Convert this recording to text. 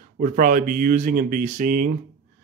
would probably be using and be seeing.